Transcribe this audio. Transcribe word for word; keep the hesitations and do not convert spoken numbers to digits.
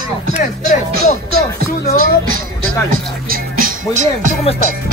tres, tres, dos, dos, uno. ¿Qué tal? Muy bien, ¿tú cómo estás?